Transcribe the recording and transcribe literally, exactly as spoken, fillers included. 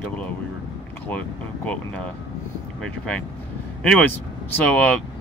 Double O, we were quote, quoting uh, Major Payne. Anyways, so uh,